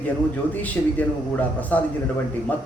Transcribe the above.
విద్యను, జ్యోతిష్య విద్యను కూడా ప్రసాదించినటువంటి.